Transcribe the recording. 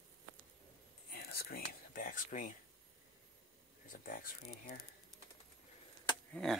And a screen, a back screen. There's a back screen here. And